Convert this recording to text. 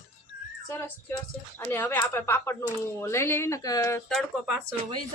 સરસ થયો છે. અને હવે આપણે પાપડનું લઈ લેવી ને કે તડકો પાછો વહી.